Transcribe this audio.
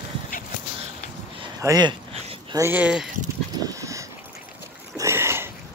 Right here. Right here.